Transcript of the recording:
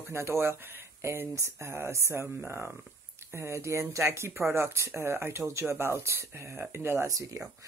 Coconut oil and some the Enjaki product I told you about in the last video.